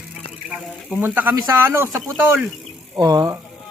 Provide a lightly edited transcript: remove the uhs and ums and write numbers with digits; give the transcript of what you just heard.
Pumunta kami sa ano, sa Putol. Oh.